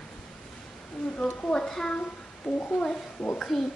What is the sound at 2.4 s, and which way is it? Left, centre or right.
Speech, left.